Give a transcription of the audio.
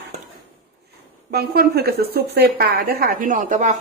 บางคนเพิ่นก็จะซุปใส่ปลาเด้อค่ะพี่น้องแต่ว่า